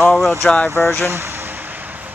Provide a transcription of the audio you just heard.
All-wheel drive version.